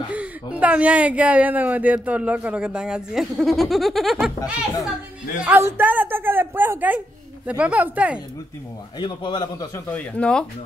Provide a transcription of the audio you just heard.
Damián se queda viendo como tiene todo loco lo que están haciendo. A usted le toca después, ¿ok? Después para usted. El último va. Ellos no puedo ver la puntuación todavía. No.